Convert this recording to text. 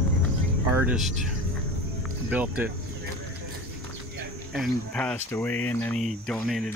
Artist built it and passed away, and then he donated